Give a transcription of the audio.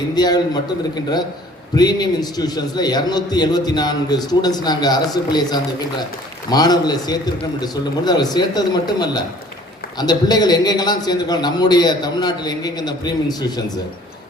இந்தியாவில் மட்டும் இருக்கின்ற பிரீமியம் இன்ஸ்டிடியூஷன்ஸில் 274 ஸ்டூடெண்ட்ஸ் நாங்கள் அரசு பள்ளியை சார்ந்திருக்கின்ற மாணவர்களை சேர்த்திருக்கிறோம் என்று சொல்லும்பொழுது, அவர்கள் சேர்த்தது மட்டுமல்ல, அந்த பிள்ளைகள் எங்கெங்கெல்லாம் சேர்ந்துருக்காங்க, நம்முடைய தமிழ்நாட்டில் எங்கெங்கே இந்த பிரீமியம் இன்ஸ்டிடியூஷன்ஸு.